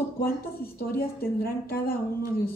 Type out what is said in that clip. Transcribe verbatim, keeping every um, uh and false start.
Cuántas historias tendrán cada uno de ustedes.